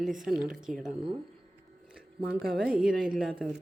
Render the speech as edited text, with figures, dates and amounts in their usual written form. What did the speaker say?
மெல்லிசாக நறுக்கிடணும். மாங்காவை ஈரம் இல்லாத ஒரு